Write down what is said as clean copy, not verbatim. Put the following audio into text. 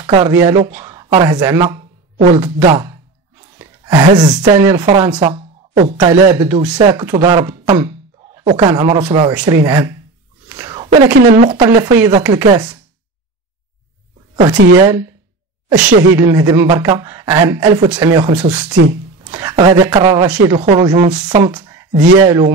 الأفكار ديالو راه زعما ولد الدار. هز تاني لفرنسا وبقى لابد وساكت وضارب الطم، وكان عمره 27 عام. ولكن النقطة اللي فيضت الكاس اغتيال الشهيد المهدي بن بركة عام 1965. غادي قرر رشيد الخروج من الصمت ديالو.